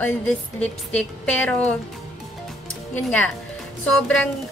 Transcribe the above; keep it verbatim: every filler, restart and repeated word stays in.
On this lipstick. Pero, yun nga, sobrang